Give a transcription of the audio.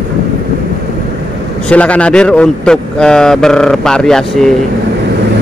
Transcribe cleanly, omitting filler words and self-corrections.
Silakan hadir untuk bervariasi.